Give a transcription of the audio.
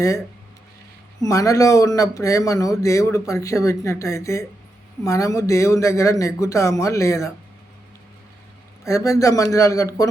మనలో ఉన్న ప్రేమను దేవుడు పరీక్ష పెట్టినట్టయితే మనము దేవుని దగ్గర నెగ్గుతామా లేదా? పెద్ద పెద్ద మందిరాలు కట్టుకొని.